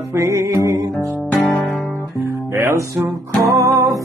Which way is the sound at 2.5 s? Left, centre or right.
Right.